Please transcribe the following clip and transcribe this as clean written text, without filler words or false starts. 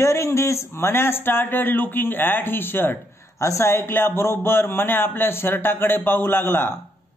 Hearing this, Manya started looking at his shirt. असं ऐकल्याबरोबर मन्या आपल्या शर्टाकडे पाहू लागला.